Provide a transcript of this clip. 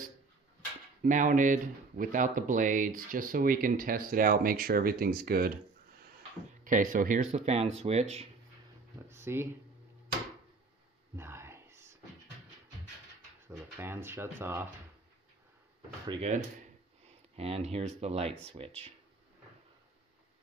Mounted without the blades, just so we can test it out, make sure everything's good. Okay, so here's the fan switch. Let's see. Nice. So the fan shuts off. Pretty good. And here's the light switch.